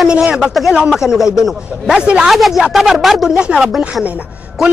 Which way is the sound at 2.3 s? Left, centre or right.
Centre.